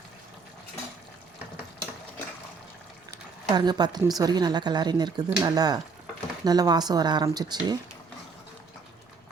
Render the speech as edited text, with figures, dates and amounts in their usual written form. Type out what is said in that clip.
பாருங்கள், 10 நிமிஷம் வரைக்கும் நல்லா கலாரின்னு இருக்குது. நல்லா நல்லா வாசம் வர ஆரம்பிச்சிருச்சு.